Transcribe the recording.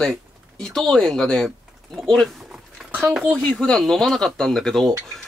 ね、伊藤園がね、俺、缶コーヒー普段飲まなかったんだけど、